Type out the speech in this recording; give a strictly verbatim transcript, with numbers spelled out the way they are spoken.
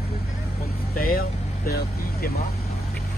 Und der, der die gemacht